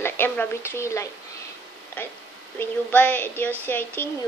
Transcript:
Like MW3, like when you buy DLC, I think you